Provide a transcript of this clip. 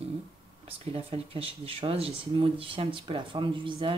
Parce qu'il a fallu cacher des choses. J'essaie de modifier un petit peu la forme du visage.